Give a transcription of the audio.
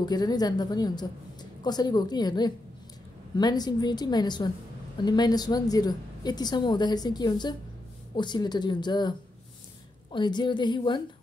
घोकेर नै जान्दा पनि हुन्छ। कसरी घोक्ने हेर्नु है। Minus infinity -1 अनि -1 0 यतिसम्म हुँदाखेरि चाहिँ के हुन्छ? ओसिलेटरी हुन्छ। अनि 0देखि 1।